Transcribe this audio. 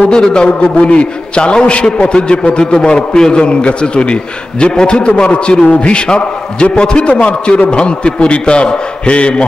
ওদের দাও গো বলি, চালাও সে পথে যে পথে তোমার প্রিয়জন গেছে চলি, যে পথে তোমার চির অভিশাপ, যে পথে তোমার চির ভ্রান্তি পরিতাপ। হে।